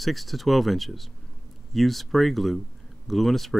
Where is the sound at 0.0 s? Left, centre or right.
Centre.